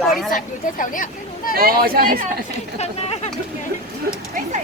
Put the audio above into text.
บริษัทอยู่แถวๆเนี้ยไม่รู้ อ๋อใช่ใช่ ข้างหน้า ไม่ใส่